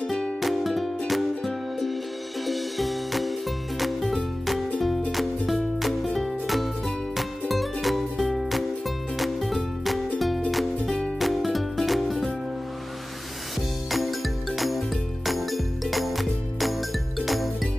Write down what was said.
(no speech)